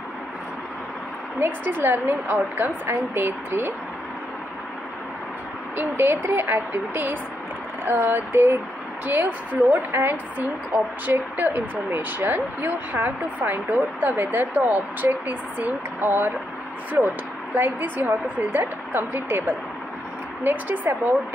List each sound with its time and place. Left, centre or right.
1.6 s a woman's voice: right
5.8 s a woman's voice: right
17.6 s a woman's voice: right